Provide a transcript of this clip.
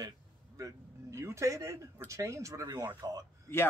It mutated or changed, whatever you want to call it. Yeah,